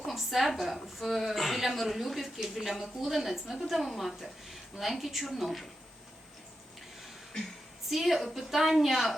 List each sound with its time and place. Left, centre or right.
0.1 s a woman's voice: centre
7.9 s a woman's voice: centre